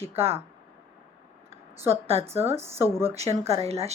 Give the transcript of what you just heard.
शिका. स्वतःचं संरक्षण करायला.